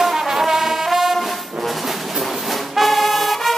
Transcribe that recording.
(no speech)